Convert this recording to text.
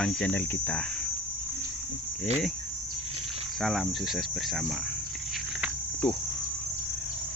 Channel kita. Oke, salam sukses bersama. Tuh.